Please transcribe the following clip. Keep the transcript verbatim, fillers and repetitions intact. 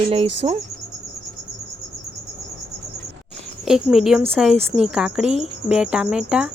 લઈશું. એક મીડિયમ સાઇઝની કાકડી, બે ટામેટાં.